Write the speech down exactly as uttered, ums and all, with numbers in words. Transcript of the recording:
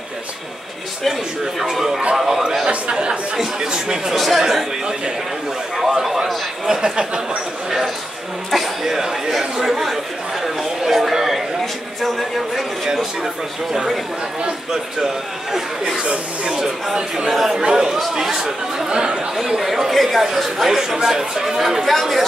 He's spinning. Sure if you're doing it automatically. It sweeps automatically, and then you can override it. Yeah, yeah. So you go turn all the way around You should be telling that young lady. and see the front door. But uh, it's a it's a you know, real decent. Anyway, okay, guys, listen, I gotta go back. Motion sensing too. I'm down there.